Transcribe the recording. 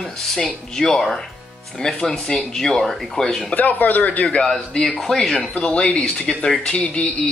St. Jeor. It's the Mifflin-St. Jeor equation. Without further ado, guys, the equation for the ladies to get their TDEE.